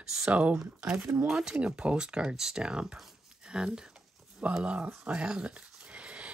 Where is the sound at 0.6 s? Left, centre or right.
Centre.